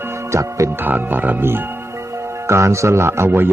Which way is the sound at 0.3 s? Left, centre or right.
Right.